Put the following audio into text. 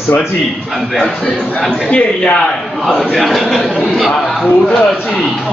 什么计？电压。啊，伏特计。